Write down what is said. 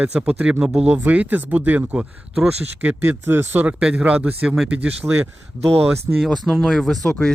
Це потрібно було вийти з будинку. Трошечки під 45 градусів ми підійшли до основної високої.